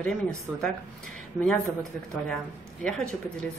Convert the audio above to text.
Времени суток. Меня зовут Виктория. Я хочу поделиться